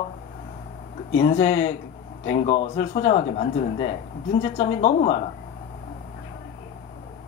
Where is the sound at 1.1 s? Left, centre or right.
Left.